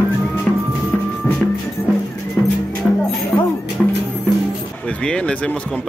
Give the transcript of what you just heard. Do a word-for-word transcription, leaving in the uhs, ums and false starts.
Pues bien, les hemos compartido.